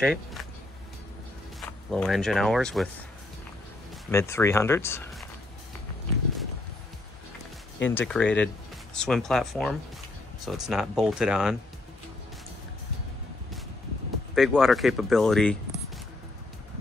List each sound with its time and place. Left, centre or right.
0.0 s speech: centre
1.6 s speech: centre
4.1 s speech: centre
7.8 s speech: centre
14.3 s speech: centre